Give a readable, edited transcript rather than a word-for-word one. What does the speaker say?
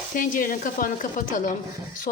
Tencerenin kapağını kapatalım.